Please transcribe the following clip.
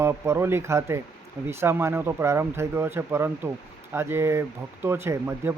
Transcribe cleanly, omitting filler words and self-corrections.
પરોલી ખાતે વિસામાનો તો પ્રારંભ થઈ ગયો છે, પરંતુ આ જે ભક્તો છે મધ્ય